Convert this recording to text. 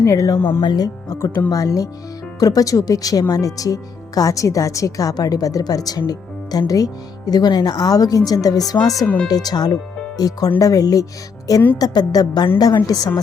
నీడలో మమ్మల్ని, మా కుటుంబాల్ని కృప చూపి క్షేమాన్నిచ్చి కాచి దాచి కాపాడి భద్రపరచండి తండ్రి. ఇదిగోనైనా ఆవగించంత విశ్వాసం ఉంటే చాలు, ఈ కొండ వెళ్ళి ఎంత పెద్ద బండ వంటి సమస్య.